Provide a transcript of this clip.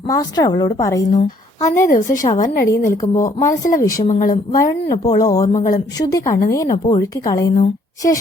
Master അവളോട് പറയുന്നു. അന്നേ ദിവസം ഷവറിനടിയിൽ നിൽക്കുമ്പോൾ മനസ്സിലെ വിഷമങ്ങളും വരുണിനൊപ്പമുള്ള ഓർമ്മകളും ശുദ്ധി കണ്ണുനീരിനൊപ്പം ഒഴുക്കി കളയുന്നു. ശേഷം